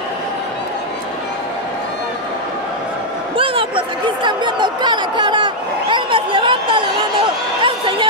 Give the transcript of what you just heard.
Bueno, pues aquí están viendo cara a cara. Hermes levanta la mano en señal.